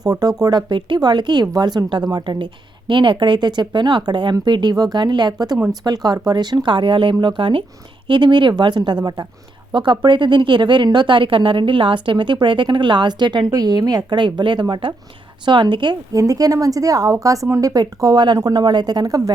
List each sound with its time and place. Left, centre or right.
0.0 s speech: right
0.7 s a woman's voice: right
2.0 s a woman's voice: right
8.0 s a woman's voice: right
9.7 s speech: right
14.2 s speech: right
15.4 s a woman's voice: right
16.1 s speech: right